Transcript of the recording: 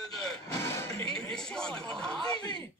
En Harvey?